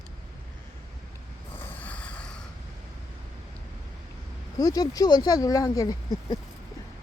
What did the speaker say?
그거 좀 주원사 눌러 한 개네.